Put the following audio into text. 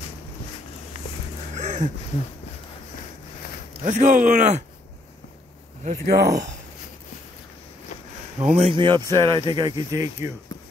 Let's go, Luna. Let's go. Don't make me upset. I think I could take you.